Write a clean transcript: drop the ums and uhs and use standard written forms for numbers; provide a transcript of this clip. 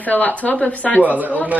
Fill that tub of science. Well, it'll